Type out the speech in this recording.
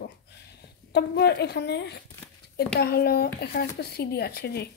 তারপর এখানে এটা হলো, এখানে একটা সিডি আছে যে।